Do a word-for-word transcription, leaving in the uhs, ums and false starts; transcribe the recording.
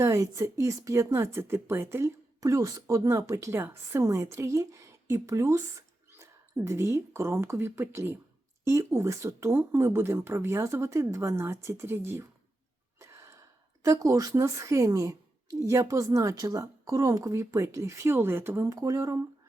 Із п'ятнадцяти петель плюс одна петля симетрії і плюс дві кромкові петлі. І у висоту ми будемо пров'язувати дванадцять рядів. Також на схемі я позначила кромкові петлі фіолетовим кольором.